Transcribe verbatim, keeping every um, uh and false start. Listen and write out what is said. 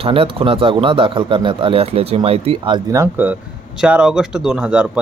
ठाण्यात खुनाचा गुन्हा दाखल करण्यात आले असल्याची माहिती आज दिनांक चार ऑगस्ट दोन हजार.